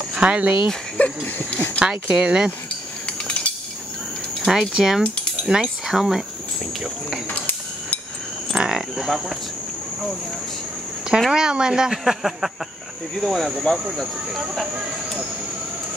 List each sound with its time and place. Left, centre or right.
0.1 s speech: right
0.9 s a sound: left
1.9 s speech: centre
3.1 s a sound: left
4.5 s speech: centre
8.5 s cricket: centre
11.1 s speech: centre